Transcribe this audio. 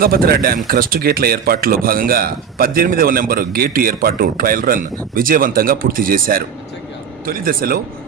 Tungabhadra dam crust గేట్ల ఏర్పాటులో భాగంగా 18వ నెంబరు గేటు ఏర్పాటు ట్రయల్ రన్ విజయవంతంగా పూర్తి చేశారు. తొలి దశలో